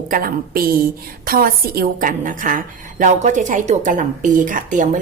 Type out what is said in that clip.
กะหล่ำปีทอดซีอิ๊วกันนะคะ เราก็จะใช้ตัวกะหล่ำปีค่ะ เตรียมไว้